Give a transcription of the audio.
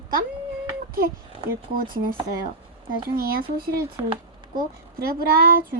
까맣게 잊고 지냈어요. 나중에야 소식을 듣고 부랴부랴.